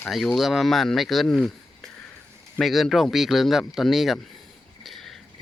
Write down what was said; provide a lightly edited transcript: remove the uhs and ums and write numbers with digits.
อายุก็ประมาณไม่เกิน2 ปีครึ่งครับตอนนี้ครับ